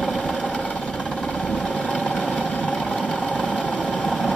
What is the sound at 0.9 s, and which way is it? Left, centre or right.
Vehicle, centre.